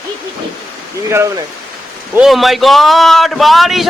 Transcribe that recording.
TV খারাপ না। ও মাই god, বাড়ি।